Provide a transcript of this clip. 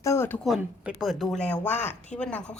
เตอร์ทุกคนไปเปิดดูแล้วว่าที่เวียดนามเขา